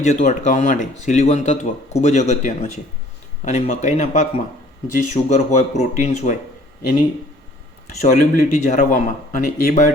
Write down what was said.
જતો અટકાવવા માટે સિલિકોન તત્વ ખૂબ જ અગત્યનો છે. અને મકાઈના પાકમાં જે શુગર હોય, પ્રોટીન્સ હોય, એની સોલ્યુબિલિટી જાળવવામાં અને.